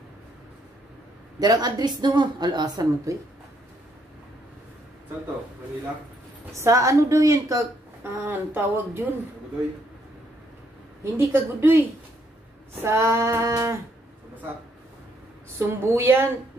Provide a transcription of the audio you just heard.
Darang address do. Alasan mo to eh. Saan to? Manila? Sa ano daw yan? Ang tawag yun? Kagudoy? Hindi Kagudoy. Sa Sa Basak? Sumbuyan.